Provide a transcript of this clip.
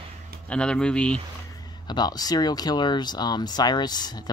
Another movie about serial killers, Cyrus the